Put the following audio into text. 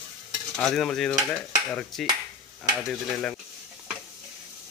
ആദ്യം നമ്മൾ ചെയ്ത പോലെ ഇറച്ചി ആദ്യം ഇതിലെല്ലാം.